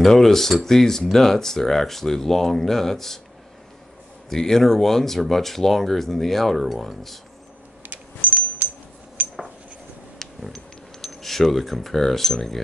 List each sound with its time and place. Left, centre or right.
0.0 s speech: centre
4.3 s speech: centre
7.9 s coin: right
9.2 s a sound: right
10.4 s speech: centre